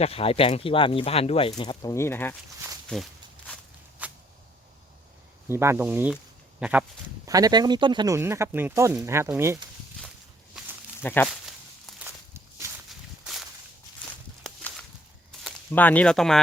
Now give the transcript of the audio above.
จะขายแปลงที่ว่ามีบ้านด้วยนะครับ ตรงนี้นะฮะ นี่ มีบ้านตรงนี้นะครับ ภายในแปลงก็มีต้นขนุนนะครับหนึ่งต้นนะฮะตรงนี้ นะครับ บ้านนี้เราต้องมา